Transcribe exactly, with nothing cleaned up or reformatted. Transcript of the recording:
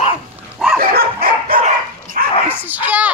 This is Jack.